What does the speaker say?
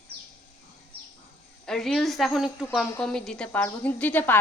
Reels এখন একটু কম কমই দিতে পারবো, কিন্তু দিতে পারবো।